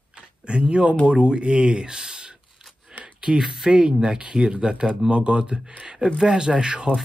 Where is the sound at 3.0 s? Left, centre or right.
Right.